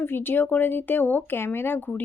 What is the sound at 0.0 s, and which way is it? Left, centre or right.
Speech, left.